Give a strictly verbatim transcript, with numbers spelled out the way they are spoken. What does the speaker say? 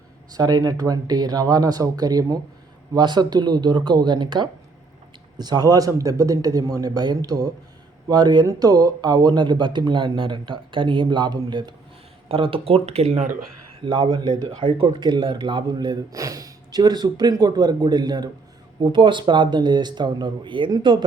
సరైనటువంటి రవాణా సౌకర్యము, వసతులు దొరకవు కనుక సహవాసం దెబ్బతింటుందేమో అనే భయంతో వారు ఎంతో ఆ ఓనర్ని బతిమలాడినారంట. కానీ ఏం లాభం లేదు. తర్వాత కోర్టుకు వెళ్ళినారు, లాభం లేదు. హైకోర్టుకి వెళ్ళినారు, లాభం లేదు. చివరి సుప్రీంకోర్టు వరకు కూడా వెళ్ళినారు. ఉపవాస ప్రార్థనలు చేస్తూ ఉన్నారు. ఎంతో.